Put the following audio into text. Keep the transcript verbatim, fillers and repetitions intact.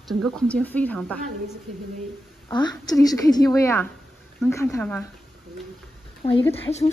整个空间非常大。那里是 K T V。啊，这里是 K T V 啊，能看看吗？哇，一个台球。